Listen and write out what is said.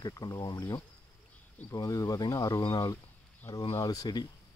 கொண்டு போக முடியும். இப்போ வந்து இது பார்த்திங்கன்னா 60 நாள் செடி.